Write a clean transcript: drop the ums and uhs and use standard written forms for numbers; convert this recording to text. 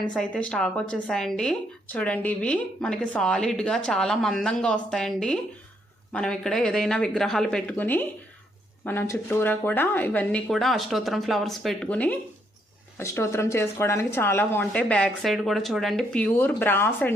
అయితే స్టాక్ వచ్చేసాయండి. చూడండి, ఇవి మనకి సాలిడ్గా చాలా మందంగా వస్తాయండి. మనం ఇక్కడ ఏదైనా విగ్రహాలు పెట్టుకుని మనం చుట్టూరా కూడా ఇవన్నీ కూడా అష్టోత్తరం ఫ్లవర్స్ పెట్టుకుని అష్టోత్తరం చేసుకోవడానికి చాలా బాగుంటాయి. బ్యాక్ సైడ్ కూడా చూడండి, ప్యూర్ బ్రాస్.